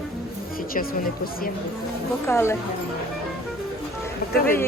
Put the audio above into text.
Сейчас вони по 7. Бокали. Диви.